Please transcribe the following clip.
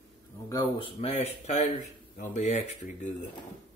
Gonna go with some mashed potatoes. Gonna be extra good.